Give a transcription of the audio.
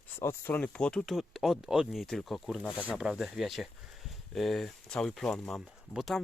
Od strony płotu to od niej tylko, kurna, tak naprawdę, wiecie, cały plon mam. Bo tam.